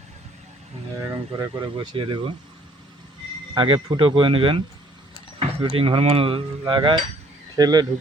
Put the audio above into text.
এরকম করে করে বসিয়ে দেব। আগে ফুটো করে নেবেন, রুটিং হরমোন লাগায় ঠেলে ঢুক।